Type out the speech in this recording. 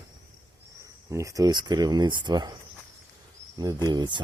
Ніхто із керівництва не дивиться.